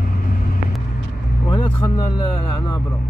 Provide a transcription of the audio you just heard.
وهنا دخلنا العنابرة.